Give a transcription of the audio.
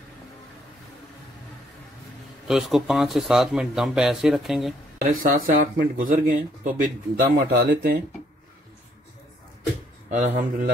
तो इसको 5 से 7 मिनट दम पे ऐसे ही रखेंगे। अरे 7 से 8 मिनट गुजर गए हैं, तो अभी दम हटा लेते हैं। अल्हम्दुलिल्लाह।